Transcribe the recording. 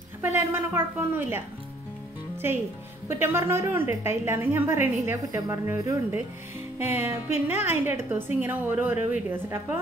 അപ്പോൾ എല്ലാവരും പറഞ്ഞ കുഴപ്പമൊന്നുമില്ല ചെയ്. കുറ്റം പറഞ്ഞവരും ഉണ്ട് കേട്ടോ, ഇല്ലാന്ന് ഞാൻ പറയണില്ല, കുറ്റം പറഞ്ഞവരും ഉണ്ട്. പിന്നെ അതിന്റെ അടുത്ത ദിവസം ഇങ്ങനെ ഓരോരോ വീഡിയോസ് ഇട്ട്. അപ്പോൾ